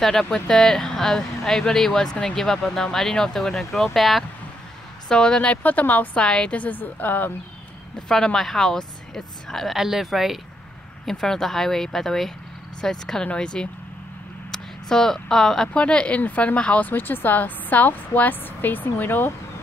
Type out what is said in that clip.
Fed up with it. I really was gonna give up on them. I didn't know if they were gonna grow back. So then I put them outside. This is the front of my house. I live right in front of the highway, by the way, so it's kind of noisy. So I put it in front of my house, which is a southwest facing window.